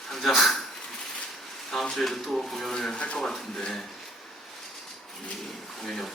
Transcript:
당장 다음 주에도 또 공연을 할 것 같은데 이 공연이.